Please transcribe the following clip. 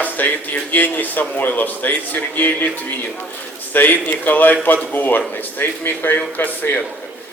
Стоит Евгений Самойлов, стоит Сергей Литвин, стоит Николай Подгорный, стоит Михаил Косенко.